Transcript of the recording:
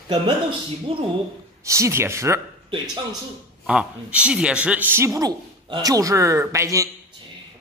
根本都吸不住。吸铁石。对，强石。啊，吸铁石吸不住，就是白金。